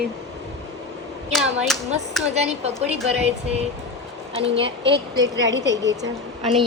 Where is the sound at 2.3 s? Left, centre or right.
Right.